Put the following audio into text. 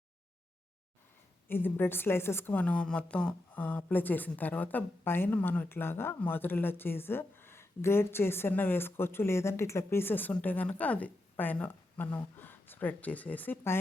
ఇది బ్రెడ్ స్లైసెస్కి మనం మొత్తం అప్లై చేసిన తర్వాత పైన మనం ఇట్లాగా mozzarella cheese great చేసన్నా వేసుకోవచ్చు, లేదంటే ఇట్లా పీసెస్ ఉంటే కనుక అది పైన మనం స్ప్రెడ్ చేసేసి పైన.